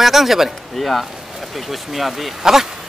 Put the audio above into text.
Akang siapa nih? Iya, Epi Kusmiadi. Apa?